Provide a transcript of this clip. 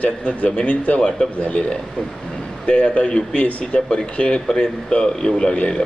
त्यातनं जमिनींचं वाटप झालेलं आहे. ते आता UPSCच्या परीक्षेपर्यंत येऊ लागलेलं आहे.